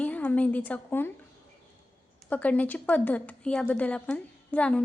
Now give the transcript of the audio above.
हा मेहंदीचा कोन पकडण्याची पद्धत याबद्दल आपण जाणून.